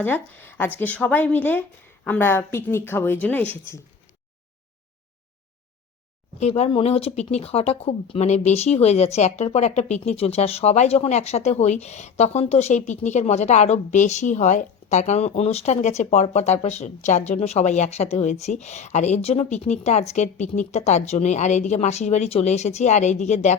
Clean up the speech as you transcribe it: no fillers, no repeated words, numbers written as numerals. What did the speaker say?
যাক, আজকে সবাই মিলে আমরা পিকনিক খাবো, এর জন্য এসেছি। এবার মনে হচ্ছে পিকনিক খাওয়াটা খুব মানে বেশি হয়ে যাচ্ছে, একটার পর একটা পিকনিক চলছে। আর সবাই যখন একসাথে হই তখন তো সেই পিকনিকের মজাটা আরও বেশি হয়, তার কারণ অনুষ্ঠান গেছে পরপর, তারপর যার জন্য সবাই একসাথে হয়েছি। আর এর জন্য পিকনিকটা, আজকের পিকনিকটা তার জন্যই। আর এইদিকে মাসির বাড়ি চলে এসেছি। আর এইদিকে।